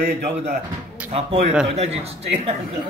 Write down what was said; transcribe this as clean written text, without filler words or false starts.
Cov tus xav paub yog tau dab tsi tsis tseeb.